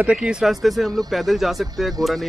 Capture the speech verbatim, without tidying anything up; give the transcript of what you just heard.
कि इस रास्ते से हम लोग पैदल जा सकते हैं गोरा।